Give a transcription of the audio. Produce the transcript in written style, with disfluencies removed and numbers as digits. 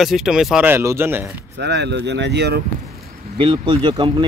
System है सारा halogen है, सारा हेलोजन है जी। और बिल्कुल जो कंपनी।